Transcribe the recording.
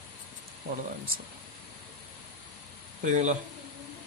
அவ்வளோதான் ஆன்சர். புரியுதுங்களா?